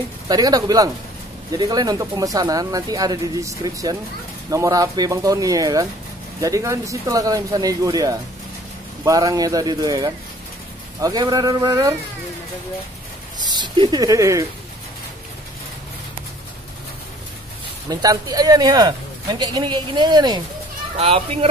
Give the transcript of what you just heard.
Tadi kan aku bilang, jadi kalian untuk pemesanan nanti ada di description nomor HP Bang Tony ya kan. Jadi kalian di situ lah kalian bisa nego dia barangnya tadi tuh ya kan. Oke, brother, brother. Mencantik aja nih ha. Main kayak gini aja nih. Tapi ngeri.